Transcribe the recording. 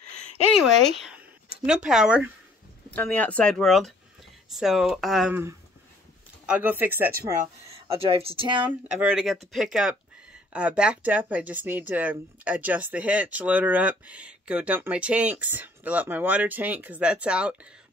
Anyway, no power on the outside world. So I'll go fix that tomorrow. I'll drive to town. I've already got the pickup backed up. I just need to adjust the hitch, load her up, go dump my tanks, fill up my water tank because that's out.